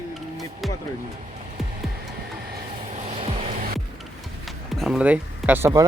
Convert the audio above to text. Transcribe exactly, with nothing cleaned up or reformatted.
നിപ്പ് മാത്രമേ. നമ്മളിതേ കഷ്ടപ്പാട്.